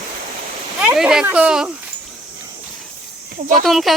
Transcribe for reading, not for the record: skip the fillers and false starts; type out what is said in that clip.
ওই দেখো প্রথম।